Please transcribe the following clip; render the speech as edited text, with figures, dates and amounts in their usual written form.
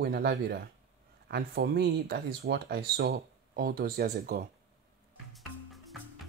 Wenalabira, and for me that is what I saw all those years ago.